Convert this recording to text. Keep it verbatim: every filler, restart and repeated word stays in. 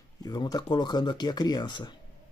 E vamos tá colocando aqui a criança.